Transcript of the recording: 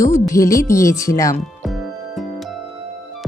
ঢেলে দিয়েছিলাম।